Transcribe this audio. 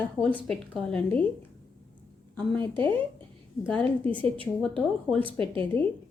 Holes పెట్టుకోవాలండి. అమ్మ అయితే గారెలు తీసే చువ్వతో హోల్స్ పెట్టేది.